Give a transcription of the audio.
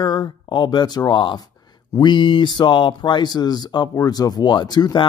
All bets are off. We saw prices upwards of what, 2,000?